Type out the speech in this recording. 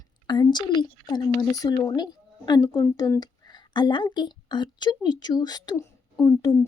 అంజలి తన మనసులోనే అనుకుంటుంది. అలాగే అర్జున్ని చూస్తూ ఉంటుంది.